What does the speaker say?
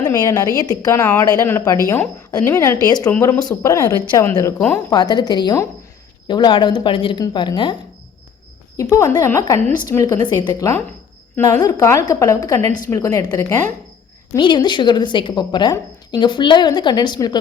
வந்து மேலே நிறைய திக்கான ஆடையெல்லாம் நல்லா படியும். அது இன்னுமே நல்ல டேஸ்ட் ரொம்ப ரொம்ப சூப்பராக நல்லா ரிச்சாக வந்துருக்கும். பார்த்தாலே தெரியும் எவ்வளோ ஆடை வந்து படிஞ்சிருக்குன்னு பாருங்கள். இப்போ வந்து நம்ம கண்டென்ஸ்ட் மில்க் வந்து சேர்த்துக்கலாம். நான் வந்து ஒரு 1/4 கப் அளவுக்கு கண்டென்ஸ்ட் மில்க் வந்து எடுத்திருக்கேன். மீதி வந்து சுகர் வந்து சேர்க்க போகிறேன். நீங்கள் ஃபுல்லாகவே வந்து கண்டென்ஸ்ட் மில்க்.